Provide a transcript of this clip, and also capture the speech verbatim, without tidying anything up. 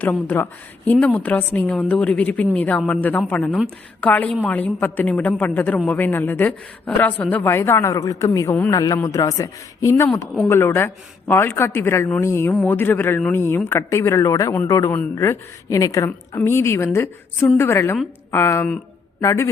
முத்ரா. இந்த முத்ராஸ் நீங்கள் வந்து ஒரு விரிப்பின் மீது அமர்ந்து தான் பண்ணணும். காலையும் மாலையும் பத்து நிமிடம் பண்ணுறது ரொம்பவே நல்லது. முத்ராஸ் வந்து வயதானவர்களுக்கு மிகவும் நல்ல முத்ராஸ். இந்த முத் உங்களோட ஆள்காட்டி விரல் நுனியையும் மோதிர விரல் நுனியையும் கட்டை விரலோட ஒன்றோடு ஒன்று இணைக்கணும். மீதி வந்து சுண்டு விரலும் நடு.